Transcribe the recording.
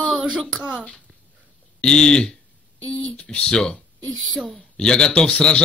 Жука. И все. И все. Я готов сражаться.